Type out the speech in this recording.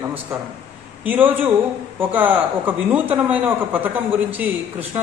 నమస్కారం. ఈరోజు ఒక వినూతనమైన ఒక పథకం గురించి కృష్ణా.